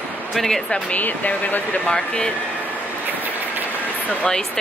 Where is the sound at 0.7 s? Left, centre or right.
Centre.